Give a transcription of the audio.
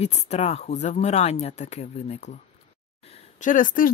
Від страху завмирання таке виникло. Через тиждень.